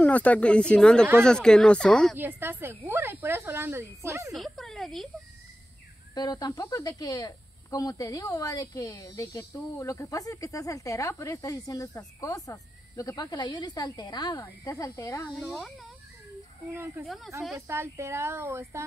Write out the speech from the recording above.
No está insinuando cosas que no son. Y está segura y por eso lo ando diciendo. Pues sí, pero le digo. Pero tampoco es de que, como te digo, va de que tú, lo que pasa es que estás alterada, por eso estás diciendo estas cosas. Lo que pasa es que la Yuli está alterada, estás alterada. No, no. Uno, yo no sé. Aunque está alterado o está